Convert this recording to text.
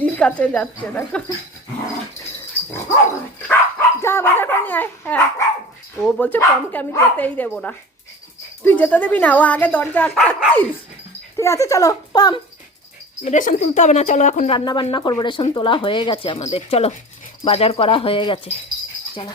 কাছে যাচ্ছে দেখো। যা বাজার করে নিয়ে আয়। হ্যাঁ, ও বলছে পমকে আমি যেতেই দেবো না। তুই যেতে দিবি না, ও আগে দরজা আটকাচ্ছিস। ঠিক আছে চলো পম, রেশন তুলতে হবে না, চলো এখন রান্না বান্না করবো। রেশন তোলা হয়ে গেছে আমাদের, চলো বাজার করা হয়ে গেছে, চলো।